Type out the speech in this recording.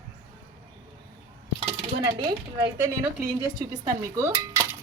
ఇదిగోనండి, ఇవైతే నేను క్లీన్ చేసి చూపిస్తాను మీకు.